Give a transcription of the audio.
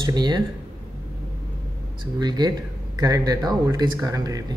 Here, so we will get correct data, voltage, current rating.